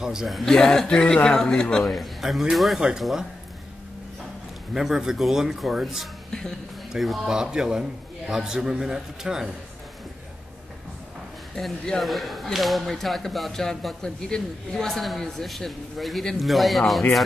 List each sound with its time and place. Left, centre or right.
0.0 s a man's voice: centre
4.7 s a man's voice: centre
11.5 s speech: centre